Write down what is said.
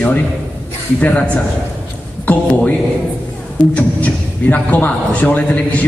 Signori, i Terrazzari, con voi Uciuccio. Mi raccomando, ci sono le televisioni.